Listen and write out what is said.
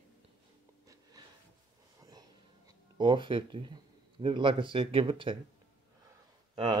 Or 50. Like I said, give or take.